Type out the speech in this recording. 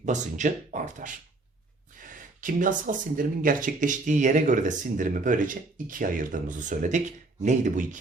Basıncı artar. Kimyasal sindirimin gerçekleştiği yere göre de sindirimi böylece ikiye ayırdığımızı söyledik. Neydi bu iki?